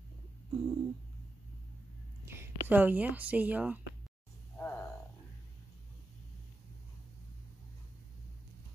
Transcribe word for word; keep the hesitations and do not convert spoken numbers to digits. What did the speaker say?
Mm. So yeah, see y'all. Uh.